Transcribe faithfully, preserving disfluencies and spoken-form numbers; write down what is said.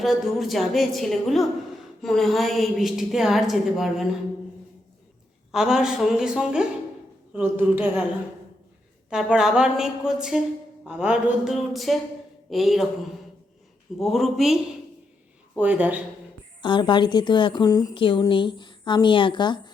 দূর যাবে ছেলেগুলো, মনে হয় এই বৃষ্টিতে আর যেতে পারবে না। আবার সঙ্গে সঙ্গে রোদ্দুর উঠে গেল, তারপর আবার মেঘ করছে, আবার রোদ্দুর উঠছে, এই রকম বহুরূপী ওয়েদার। আর বাড়িতে তো এখন কেউ নেই, আমি একা।